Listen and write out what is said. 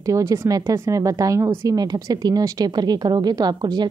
हो। जिस मेथड से मैं बताई हूँ उसी मेथड से तीनों स्टेप करके करोगे तो आपको रिजल्ट।